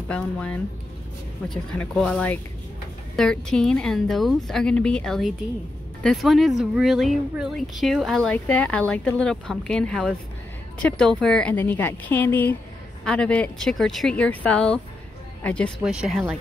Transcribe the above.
Bone one, which is kind of cool. I like 13, and those are going to be LED. This one is really, really cute. I like that. I like the little pumpkin, how it's tipped over, and then you got candy out of it. Trick or treat yourself. I just wish it had